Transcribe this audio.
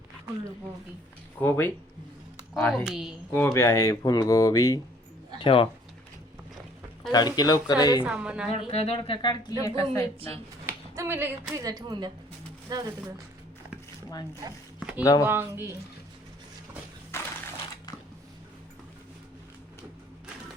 फुलगोबी. कोबी आहे. कोबी. कोबी आहे, फुलगोबी. ठेवा. काडकी लवकर आहे. सारं सामान आहे. दोडकं दोडकं काढ की एका डब्बू साईडला. मिरची. तुम्ही लगेच फ्रीजला ठेवून द्या, जाऊ दे तिकडं. वांगी. ही जावा. वांगी.